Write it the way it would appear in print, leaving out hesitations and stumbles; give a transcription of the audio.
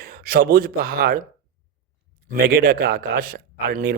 সবুজ পাহাড়, মেঘে ঢাকা আকাশ আর।